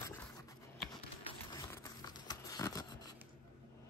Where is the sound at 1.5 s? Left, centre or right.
Centre.